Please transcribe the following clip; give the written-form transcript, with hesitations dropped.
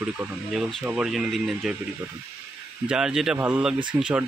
Cotton, যেগুলো সব original Indian Jaipuri cotton. যার যেটা ভালো লাগবে স্ক্রিনশট।